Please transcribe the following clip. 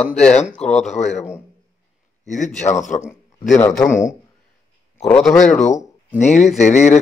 వందేహం క్రోధభైరవం. ఇది ధ్యాన శ్లోకం. దీని అర్థము, క్రోధభైరుడు నీలి శరీర.